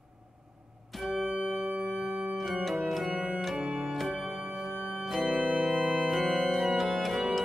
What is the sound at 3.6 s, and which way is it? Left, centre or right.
Organ, right.